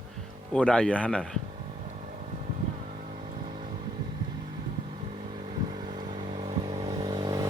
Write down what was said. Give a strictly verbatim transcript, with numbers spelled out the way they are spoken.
โอ้ได้อยู่นะน่ะ